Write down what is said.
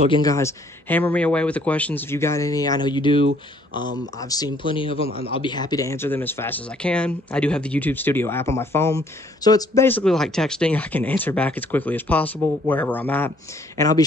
So again, guys, hammer me away with the questions if you got any. I know you do. I've seen plenty of them. I'll be happy to answer them as fast as I can. I do have the YouTube Studio app on my phone, so it's basically like texting. I can answer back as quickly as possible wherever I'm at, and I'll be